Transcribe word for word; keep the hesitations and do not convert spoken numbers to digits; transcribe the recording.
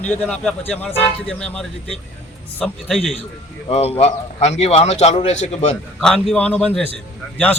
નિવેદન આપ્યા પછી અમારા શાંતિથી અમે અમારી રીતે સમ- થઈ જઈશું. અ, વા- ખાનગી વાહનો ચાલુ રહેશે કે બંધ? ખાનગી વાહનો બંધ રહેશે જ્યાં.